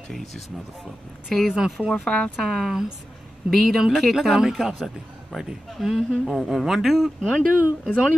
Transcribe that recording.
Tase this motherfucker. Tased him 4 or 5 times. Beat him, kicked him. Look how many cops out there, right there. Mm-hmm. On one dude? One dude. There's only